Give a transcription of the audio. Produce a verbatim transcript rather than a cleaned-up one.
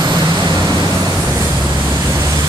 (no speech)